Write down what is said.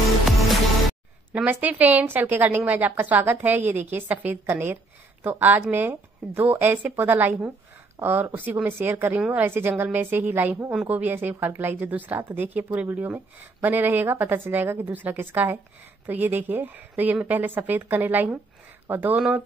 नमस्ते friends, LK gardening में आज आपका स्वागत है। ये देखिए सफ़ेद कनेर। तो आज मैं दो ऐसे पौधा लाई हूँ और उसी को मैं शेयर कर रही हूँ और ऐसे जंगल में ऐसे ही लाई हूँ, उनको भी ऐसे ही उखाड़ के लाई जो दूसरा। तो देखिए पूरे वीडियो में बने रहेगा, पता चल जाएगा कि दूसरा किसका है। तो ये देखिए, तो ये मैं पहले सफ़ेद कनेर लाई हूँ और दोनों।